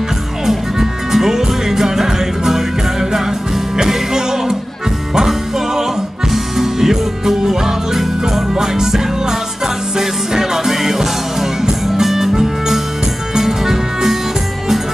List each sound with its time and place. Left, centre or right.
0.5 s music: centre
6.3 s music: centre